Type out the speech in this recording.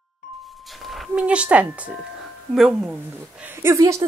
Minha estante, meu mundo. Eu vi esta